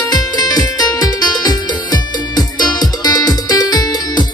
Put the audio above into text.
(no speech)